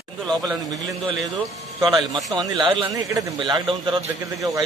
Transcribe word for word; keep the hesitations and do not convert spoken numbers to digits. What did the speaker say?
లోపల ఏమైనా మిగిలిందో లేదో చూడాలి. మొత్తం అన్ని లారీలు అన్నీ ఇక్కడే దింపాలి. లాక్డౌన్ తర్వాత దగ్గర దగ్గర ఒక.